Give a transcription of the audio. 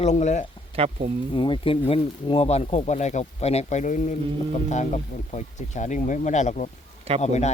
ลงเลย ครับผม ไม่ขึ้นเหมือนงัวบ้านโคกบ้านอะไรเขาไปไหนไปเลยกับทางกับพอศึกษานี่ไม่ได้หรอกรถ ครับผม เอาไม่ได้